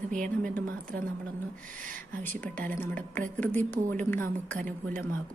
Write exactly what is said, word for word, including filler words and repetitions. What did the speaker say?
വേണമെന്ന് മാത്രം നമ്മളൊന്ന് ആവശ്യപ്പെട്ടാൽ നമ്മുടെ പ്രകൃതി പോലും നമുക്ക് അനുകൂലമാകും.